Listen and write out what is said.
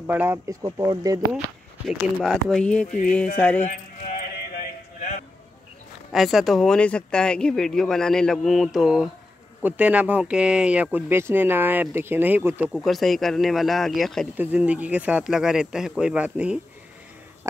बड़ा इसको पॉट दे दूँ, लेकिन बात वही है कि ये सारे, ऐसा तो हो नहीं सकता है कि वीडियो बनाने लगूँ तो कुत्ते ना भौंकें या कुछ बेचने ना आए। अब देखिए नहीं, कुछ तो कुकर सही करने वाला आ गया। खैर तो ज़िंदगी के साथ लगा रहता है, कोई बात नहीं।